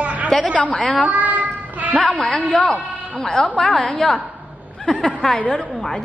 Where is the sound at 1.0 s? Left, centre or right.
Right.